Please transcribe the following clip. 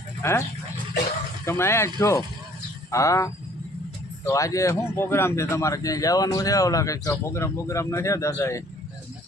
હે, તમે અહીંયા જ છો? હા, તો આજે શું પ્રોગ્રામ છે તમારે? ક્યાંય જવાનું છે? ઓલા કંઈક પ્રોગ્રામ ન છે દાદા એ?